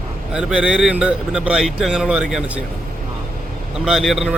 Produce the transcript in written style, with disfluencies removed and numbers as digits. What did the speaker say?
അതിൽ പെരേരയുണ്ട്, പിന്നെ ബ്രൈറ്റ്, അങ്ങനെയുള്ളവരൊക്കെയാണ് ചെയ്യണത്. നമ്മുടെ അലിയേട്ടൻ.